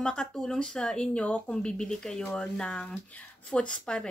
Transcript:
Makatulong sa inyo kung bibili kayo ng foot spa.